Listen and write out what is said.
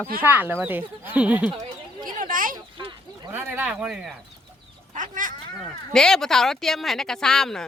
ขี้ข้านแล้ววะติ กินเอาได้ บ่ทันได้ล่างวะนี่น่ะ พักนะ เด้บ่เฒ่าเราเตรียมให้ในกระซ้ำน่ะ